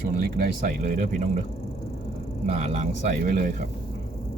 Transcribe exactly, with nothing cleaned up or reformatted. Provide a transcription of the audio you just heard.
ชนเล็กได้ใส่เลยเด้อพี่น้องเด้อ หน้าหลังใส่ไว้เลยครับ